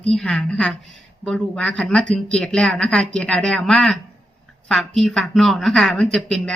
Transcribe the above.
ที่5นะคะบ่รู้ว่าคันมาถึงเกตแล้วนะคะ เกตเอาแล้วมา ฝากพี่ฝากน้องนะคะ มันจะเป็นแบบ